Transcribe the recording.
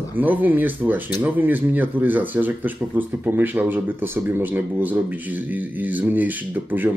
Nowum jest właśnie, nowum jest miniaturyzacja, że ktoś po prostu pomyślał, żeby to sobie można było zrobić i zmniejszyć do poziomu.